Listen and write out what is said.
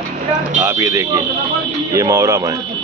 आप ये देखिए, ये मुहर्रम है।